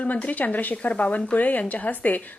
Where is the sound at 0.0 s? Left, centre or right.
Left.